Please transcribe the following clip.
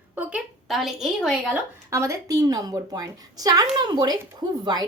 ওকে, তাহলে এই হয়ে গেল আমাদের 3 নম্বর পয়েন্ট। 4 নম্বরে খুব ভাইটাল।